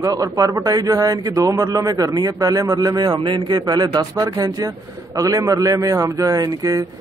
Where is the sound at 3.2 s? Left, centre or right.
Right.